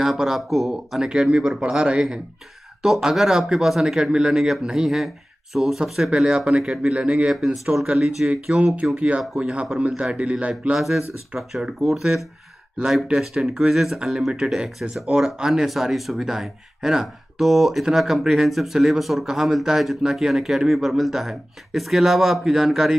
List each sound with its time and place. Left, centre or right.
0.0 s speech: centre
1.0 s speech: centre
7.3 s speech: centre
8.3 s speech: right
10.8 s speech: centre